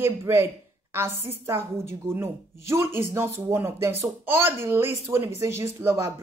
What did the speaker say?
Bread and sisterhood, you go know. Yul is not one of them. So all the list when e be say Gistlover.